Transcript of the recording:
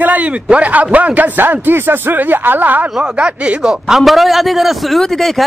Kalaa yimid. War abwaanka saantiisa Sucdi Allaha nooga dhigo. Cambaroy, adigana Sacuudigay.